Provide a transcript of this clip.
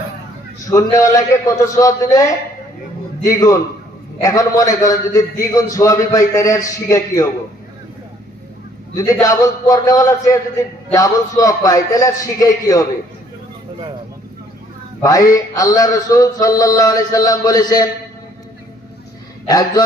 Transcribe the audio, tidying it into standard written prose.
শুননেওয়ালাকে কত সওয়াব দিবে? দ্বিগুণ। এখন মনে করেন যদি দ্বিগুণ সওয়াবই পাই তাহলে আর শিখে কি হবো? যদি ডাবল পড়নেওয়ালা সে যদি ডাবল সওয়াব পায় তাহলে আর শিখে কি হবে? ভাই, আল্লাহ রসুল সাল্লাল্লাহু আলাইহি সাল্লাম বলেছেন, একজন।